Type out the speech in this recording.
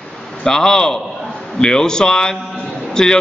然后硫酸，这就。